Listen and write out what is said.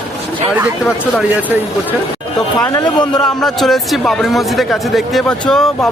গাড়ি দেখতে পাচ্ছ দাঁড়িয়ে আছে, এই করছে। তো ফাইনালি বন্ধুরা আমরা চলে এসেছি বাবরি মসজিদের কাছে, দেখতে পাচ্ছ।